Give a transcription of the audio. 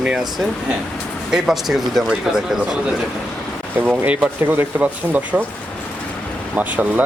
নিয়ে আছে। হ্যাঁ। এই পাশ থেকে যদি আমরা একটু দেখাই দর্শকদের, এবং এই পাশ থেকেও দেখতে পাচ্ছেন দর্শক, মাশাআল্লাহ।